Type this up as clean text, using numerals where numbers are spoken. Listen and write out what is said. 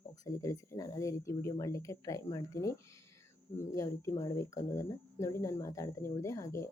ಬಾಕ್ಸಲ್ಲಿ ತಿಳಿಸಿದರೆ ನಾನು ಅದೇ ರೀತಿ ವಿಡಿಯೋ ಮಾಡಲಿಕ್ಕೆ ಟ್ರೈ ಮಾಡ್ತೀನಿ, ಯಾವ ರೀತಿ ಮಾಡಬೇಕು ಅನ್ನೋದನ್ನು. ನೋಡಿ, ನಾನು ಮಾತಾಡ್ತಾನೆ ಉಳಿದೆ ಹಾಗೆ.